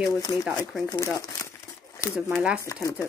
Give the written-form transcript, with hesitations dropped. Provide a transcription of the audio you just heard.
Here with me that I crinkled up because of my last attempt at